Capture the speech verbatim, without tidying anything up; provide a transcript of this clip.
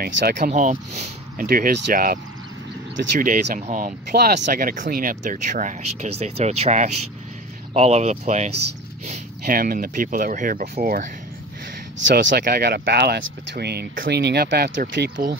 So I come home and do his job the two days I'm home. Plus, I gotta clean up their trash because they throw trash all over the place. Him and the people that were here before. So it's like I got a balance between cleaning up after people.